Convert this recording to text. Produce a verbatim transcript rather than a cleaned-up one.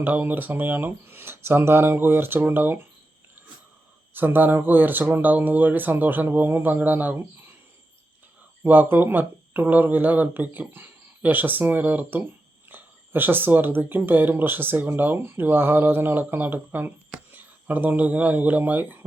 ഉണ്ടാകുന്നൊരു സമയമാണ്. സന്താനങ്ങൾക്ക് ഉയർച്ചകളുണ്ടാകും. സന്താനങ്ങൾക്ക് ഉയർച്ചകളുണ്ടാകുന്നത് വഴി സന്തോഷാനുഭവങ്ങളും പങ്കിടാനാകും. വാക്കുകൾ മറ്റുള്ളവർ വില കൽപ്പിക്കും. യശസ്സ് നിലനിർത്തും. യശസ്സ് വർദ്ധിക്കും. പേരും പ്രശസ്തിയൊക്കെ ഉണ്ടാകും. വിവാഹാലോചനകളൊക്കെ നടക്കാൻ നടന്നുകൊണ്ടിരിക്കുന്ന അനുകൂലമായി.